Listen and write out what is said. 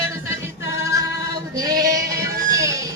Ude.